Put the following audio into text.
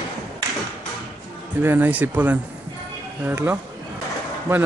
Y vean ahí si pueden verlo. Bueno.